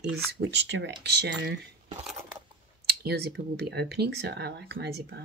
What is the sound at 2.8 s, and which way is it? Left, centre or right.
Speech, right.